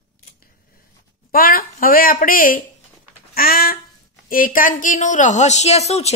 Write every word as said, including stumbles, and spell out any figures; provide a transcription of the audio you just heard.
પણ હવે આપણે આ એકાંકીનું રહસ્ય શું છે?